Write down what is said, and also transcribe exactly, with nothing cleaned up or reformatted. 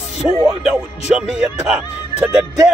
Sold out Jamaica to the devil.